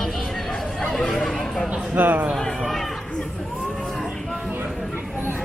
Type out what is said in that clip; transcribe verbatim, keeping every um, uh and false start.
Ah.